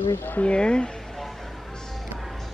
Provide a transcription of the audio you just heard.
Over here.